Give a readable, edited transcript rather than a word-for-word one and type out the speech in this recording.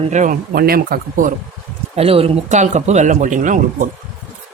1.75 cup வரும். அதில் ஒரு 3/4 கப்பு வெல்லம் போட்டிங்கன்னா உங்களுக்கு போதும்.